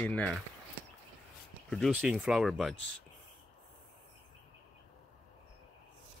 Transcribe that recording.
In producing flower buds.